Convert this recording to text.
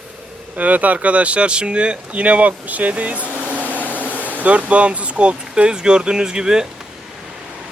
Evet arkadaşlar, şimdi yine bak şeydeyiz. 4 bağımsız koltuktayız. Gördüğünüz gibi.